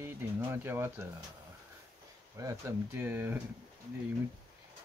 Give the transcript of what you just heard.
一定拢叫我做，我也做毋著，你。